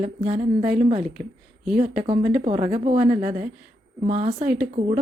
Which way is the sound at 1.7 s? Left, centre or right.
Centre.